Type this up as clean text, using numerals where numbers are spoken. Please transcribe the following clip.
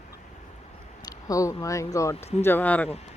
Oh my God, இங்கே வேறங்க.